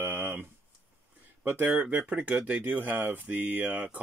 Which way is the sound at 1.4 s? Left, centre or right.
Right.